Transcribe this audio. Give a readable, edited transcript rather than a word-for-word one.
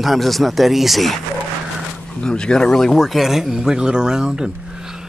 Sometimes it's not that easy. Sometimes you got to really work at it and wiggle it around and.